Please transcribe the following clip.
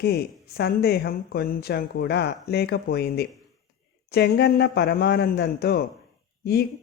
సందేహం కొంచెం కూడా లేకపోయింది. చెంగన్న పరమానందంతో ఈ